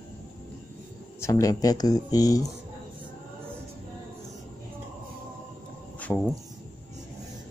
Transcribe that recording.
សម្លៀកបំពាក់គឺ 衣服。